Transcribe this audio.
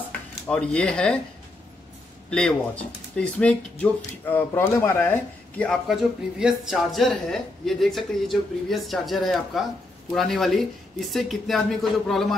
और ये है प्ले वॉच। तो इसमें जो प्रॉब्लम आ रहा है कि आपका जो प्रीवियस चार्जर है, ये देख सकते हैं, ये जो प्रीवियस चार्जर है आपका पुरानी वाली, इससे कितने आदमी को जो प्रॉब्लम।